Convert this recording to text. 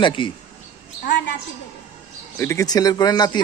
নাকি? হ্যাঁ, নাতি। এটা কি ছেলের করে নাতি?